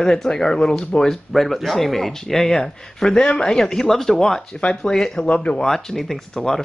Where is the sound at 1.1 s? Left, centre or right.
Centre.